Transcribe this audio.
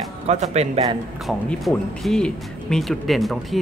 ก็จะเป็นแบรนด์ของญี่ปุ่นที่มีจุดเด่นตรงที่